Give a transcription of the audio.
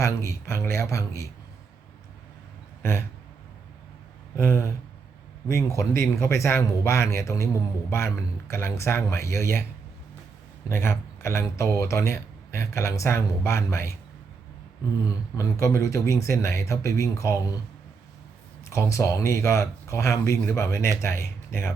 พังอีกพังแล้วพังอีก นะ เออ วิ่งขนดินเขาไปสร้างหมู่บ้านไงตรงนี้มุมหมู่บ้านมันกำลังสร้างใหม่เยอะแยะ นะครับกำลังโตตอนเนี้ยนะกำลังสร้างหมู่บ้านใหม่ มันก็ไม่รู้จะวิ่งเส้นไหน ถ้าไปวิ่งคลองสองนี่ก็เขาห้ามวิ่งหรือเปล่าไม่แน่ใจนะครับ